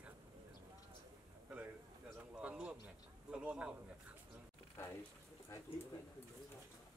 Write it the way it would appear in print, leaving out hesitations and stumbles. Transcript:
ก็เลยเดี๋ยวต้องรอ ก็ร่วมไง ก็ร่วม ครอบไง ขายถุงเท่าไหร่นะ?